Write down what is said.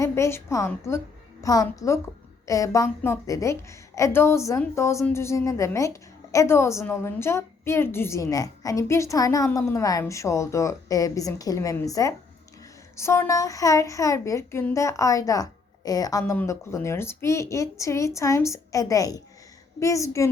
5 poundluk banknot dedik. A dozen, dozen düzine demek. A dozen olunca bir düzine. Hani bir tane anlamını vermiş oldu bizim kelimemize. Sonra her, her bir, günde, ayda anlamında kullanıyoruz. We eat three times a day. Biz günde